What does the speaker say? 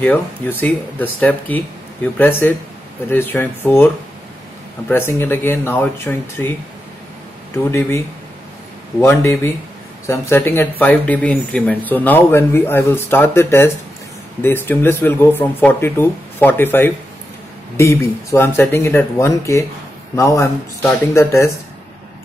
Here you see the step key, you press it, it is showing 4. I'm pressing it again, now it's showing 3, 2 dB, 1 dB. So I'm setting at 5 dB increment. So now when I will start the test, the stimulus will go from 40 to 45 dB. So I'm setting it at 1K. Now I'm starting the test.